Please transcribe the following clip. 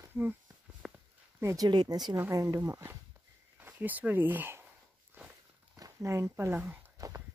Medyo late na sila ngayon dumaan. Usually, 9 pa lang.